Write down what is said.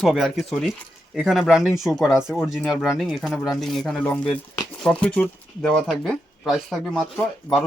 হবে আর কি, সরি। এখানে ব্র্যান্ডিং শো করা আছে, অরিজিনাল ব্র্যান্ডিং, এখানে ব্র্যান্ডিং, এখানে লং বেল্ট সব কিছু দেওয়া থাকবে। প্রাইস থাকবে মাত্র 12।